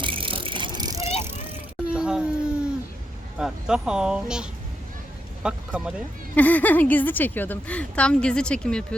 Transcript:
Taha. Ha, Taha. Ne? Bak kameraya. Gizli çekiyordum. Tam gizli çekim yapıyordum.